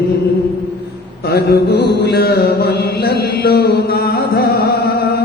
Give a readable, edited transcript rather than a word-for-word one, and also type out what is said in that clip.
അനുകൂലമല്ലല്ലോ നാഥ.